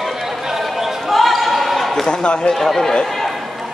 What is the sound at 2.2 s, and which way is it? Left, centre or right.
Speech, left.